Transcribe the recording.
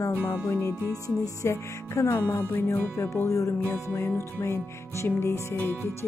Kanalıma abone değilsinizse kanalıma abone olup ve bol yorum yazmayı unutmayın. Şimdi ise geçelim.